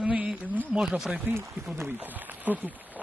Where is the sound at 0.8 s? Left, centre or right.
Centre.